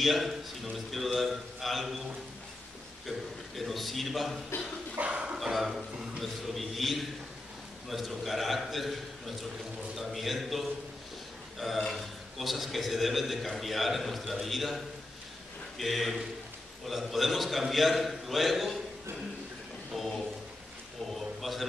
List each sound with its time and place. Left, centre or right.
0.0 s a man's voice: centre
3.1 s a man's voice: centre
4.9 s speech: right
5.4 s a man's voice: centre
6.2 s a man's voice: centre
11.5 s burping: centre
11.9 s a man's voice: centre
15.8 s a man's voice: centre
19.9 s a sound: centre
21.1 s a man's voice: centre